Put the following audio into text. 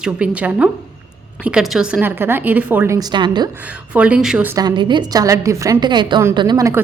చూపించాను. ఇక్కడ చూస్తున్నారు కదా, ఇది folding stand, folding shoe stand. ఇది చాలా డిఫరెంట్గా అయితే ఉంటుంది. మనకు.